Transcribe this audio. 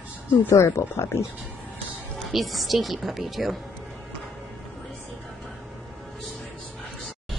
Adorable puppy. He's a stinky puppy, too.